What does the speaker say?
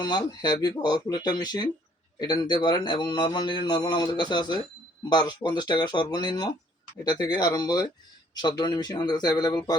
মাল, heavy powerful একটা machine, এটা নিতে পারেন। এবং নর্মাল নিলে নর্মাল আমাদের কাছে আছে 1250 টাকা সর্বনিম্ন, এটা থেকে আরম্ভ হয়ে সব ধরনের মেশিন আমাদের কাছে অ্যাভেলেবল পাবেন।